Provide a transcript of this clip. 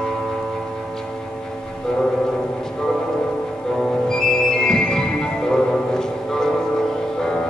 (no speech)